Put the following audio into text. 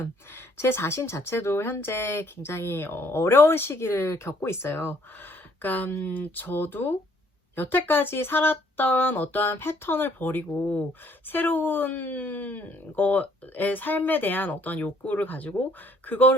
제 자신 자체도 현재 굉장히 어려운 시기를 겪고 있어요. 그러니까 저도 여태까지 살았던 어떠한 패턴을 버리고 새로운 거의 삶에 대한 어떤 욕구를 가지고 그거를